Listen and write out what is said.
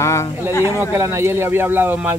Le dijimos que la Nayeli había hablado mal.